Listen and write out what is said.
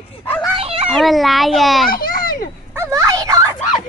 A lion! I'm a lion. A lion! A lion!